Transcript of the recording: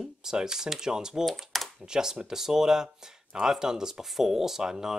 So St. John's wort, adjustment disorder. Now I've done this before, so I know